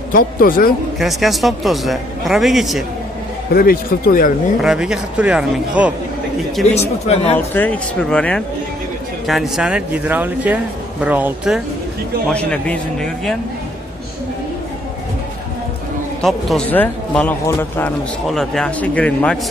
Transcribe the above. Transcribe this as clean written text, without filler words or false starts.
Top toza. Краска si top toza. Пробег ichi? Пробег 44,5 ming. Пробег i 44,5 ming. Xo'p, 2016 X1 variant. Konditsioner, gidravlika, 1.6. Mashina benzinda yurgan. Top toza, balon holatlarimiz holati yaxshi, Green Max.